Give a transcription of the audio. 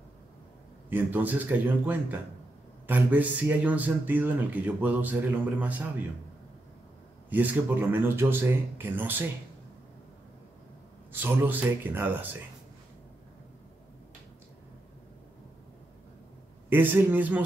Y entonces cayó en cuenta, tal vez sí hay un sentido en el que yo puedo ser el hombre más sabio. Y es que por lo menos yo sé que no sé. Solo sé que nada sé. Es el mismo